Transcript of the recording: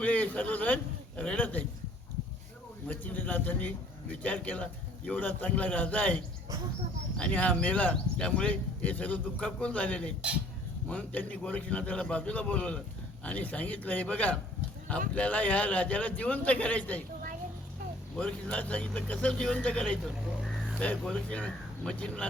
हे सर्वजण रडत आहेत. मच्छिंद्रनाथांनी विचार केला, एवढा चांगला राजा आहे आणि हा मेला, त्यामुळे हे सर्व दुःखाकुल झालेले आहेत. म्हणून त्यांनी गोरक्षनाथाला बाजूला बोलवलं आणि सांगितलं, हे बघा, आपल्याला ह्या राजाला जिवंत करायचं आहे. गोरक्षनाथ सांगितलं, कसं जिवंत करायचं? तर मच्छिंद्रनाथ.